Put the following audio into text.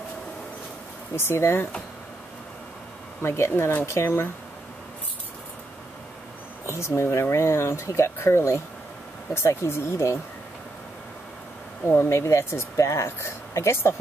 You see that? Am I getting that on camera? He's moving around. He got curly. Looks like he's eating. Or maybe that's his back. I guess the